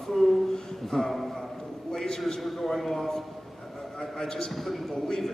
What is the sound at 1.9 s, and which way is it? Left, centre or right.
Speech, left.